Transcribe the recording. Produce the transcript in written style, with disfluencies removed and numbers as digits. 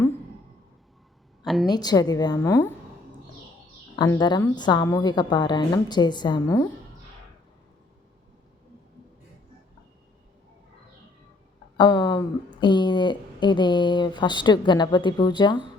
అన్నీ చదివాము. అందరం సామూహిక పారాయణం చేశాము. ఇది ఫస్ట్ గణపతి పూజ.